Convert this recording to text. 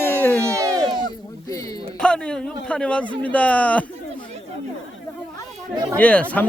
판이 6판이 왔습니다. 예,